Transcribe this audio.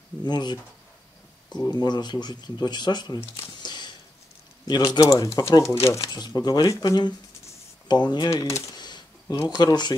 Музыку можно слушать 2 часа, что ли? И разговаривать. Попробовал я сейчас поговорить по ним. Вполне. И звук хороший.